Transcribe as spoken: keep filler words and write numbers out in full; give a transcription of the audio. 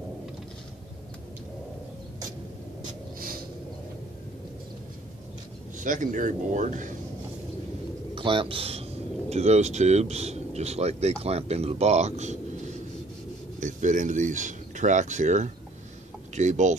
Secondary board clamps to those tubes just like they clamp into the box. They fit into these tracks here. J-bolt.